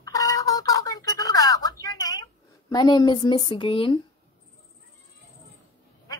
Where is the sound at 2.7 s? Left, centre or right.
Centre.